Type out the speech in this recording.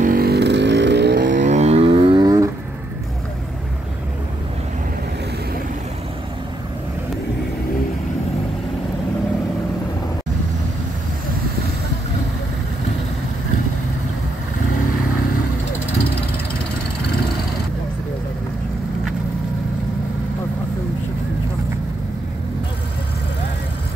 I filmed ships and trucks.